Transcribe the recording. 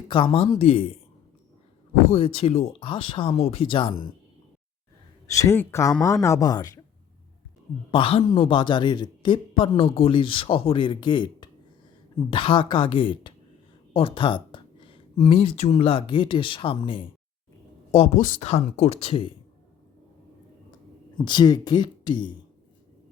কামান দিয়ে হয়েছিল আসাম অভিযান, সেই কামান আবার 52 বাজারের 53 গলির শহরের গেট, ঢাকা গেট, অর্থাৎ মীরজুমলা গেটের সামনে অবস্থান করছে। যে গেটটি।